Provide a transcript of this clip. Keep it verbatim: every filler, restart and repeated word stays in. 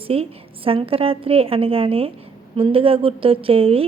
సంక్రాంతి అనగానే ముందుగా గుర్తొచ్చేవి.